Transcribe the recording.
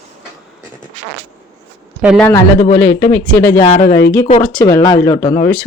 എല്ലാം നല്ലതുപോലെ ഇട്ട് മിക്സിയുടെ ജാറ് കഴുകി കുറച്ച് വെള്ളം അതിലോട്ടൊന്ന് ഒഴിച്ച്.